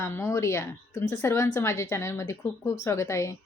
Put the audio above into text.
मोरया. तुमचं सर्वांचं माझ्या चॅनलमध्ये खूप खूप स्वागत आहे.